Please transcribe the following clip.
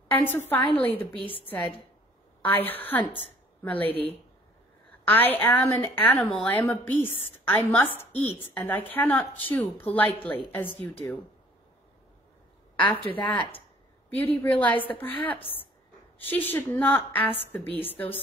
And so finally the beast said, "I hunt, m'lady. I am an animal. I am a beast. I must eat, and I cannot chew politely as you do." After that, Beauty realized that perhaps she should not ask the beast those